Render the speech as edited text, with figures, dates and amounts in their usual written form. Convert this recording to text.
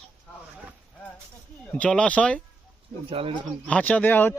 জলাশয় হাঁচা দেওয়া হচ্ছে।